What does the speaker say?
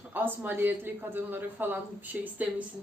Az maliyetli kadınları falan bir şey istemesin.